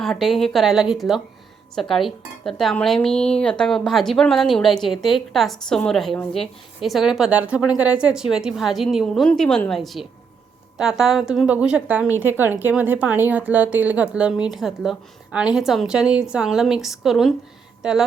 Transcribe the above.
पहाटे हे करायला घेतलं सकाळी, तर त्यामुळे मी आता भाजी पण मला निवडायची आहे, ते एक टास्क समोर आहे. म्हणजे हे सगळे पदार्थ पण करायचे आहेत, शिवाय ती भाजी निवडून ती बनवायची आहे. तर आता तुम्ही बघू शकता मी इथे कणकेमध्ये पाणी घातलं, तेल घातलं, मीठ घातलं आणि हे चमच्यानी चांगलं मिक्स करून त्याला.